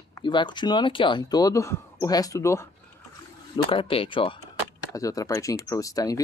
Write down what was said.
E vai continuando aqui, ó, em todo o resto do carpete, ó. Vou fazer outra partinha aqui pra vocês estarem vendo.